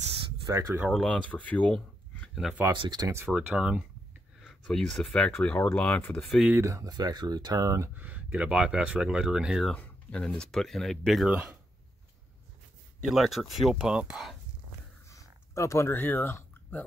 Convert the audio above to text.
Factory hardlines for fuel and then 5/16 for return. So I use the factory hardline for the feed, the factory return, get a bypass regulator in here, and then just put in a bigger electric fuel pump up under here. That